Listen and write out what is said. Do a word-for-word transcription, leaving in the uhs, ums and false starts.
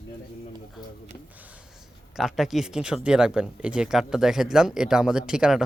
কার্ডটা কি স্ক্রিনশট দিয়ে রাখবেন। এই যে কার্ডটা দেখাই দিলাম, এটা আমাদের ঠিকানাটা।